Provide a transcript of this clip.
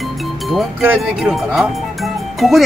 どんくらいでできるんかな。ここに。